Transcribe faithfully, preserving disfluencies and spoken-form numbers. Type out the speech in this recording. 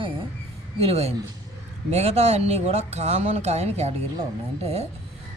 విలువైంది. మిగతా అన్నీ కూడా కామన్ కాయిన్ కేటగిరీలో ఉన్నాయి. అంటే.